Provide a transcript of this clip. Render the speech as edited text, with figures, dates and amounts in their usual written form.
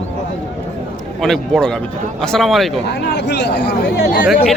অনেক বড় গাভী দুটো। আসসালামু আলাইকুম।